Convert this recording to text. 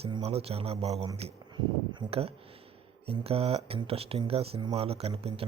సినిమాలో చాలా బాగుంది. ఇంకా ఇంకా ఇంట్రెస్టింగ్గా సినిమాలో కనిపించిన.